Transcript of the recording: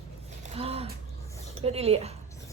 เผ็ดอีหลี